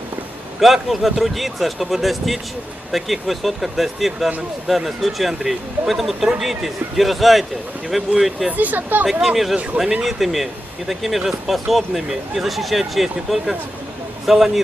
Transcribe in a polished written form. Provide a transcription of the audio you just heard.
Как нужно трудиться, чтобы достичь таких высот, как достиг в данном случае Андрей. Поэтому трудитесь, дерзайте, и вы будете такими же знаменитыми и такими же способными и защищать честь не только Солоницы,